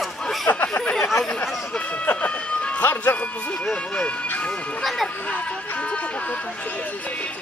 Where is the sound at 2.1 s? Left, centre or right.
Left.